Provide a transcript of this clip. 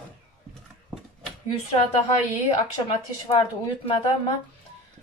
Yusra daha iyi. Akşam ateş vardı, uyutmadı ama.